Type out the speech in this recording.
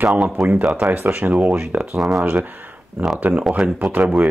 Pointa, tá je strašne dôležitá. To znamená, že ten oheň potrebuje.